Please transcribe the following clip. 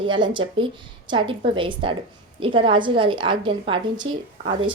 చేయాలని చెప్పి చాటింపు వేయిస్తాడు. ఇక రాజుగారి ఆజ్ఞను పాటించి ఆదేశ.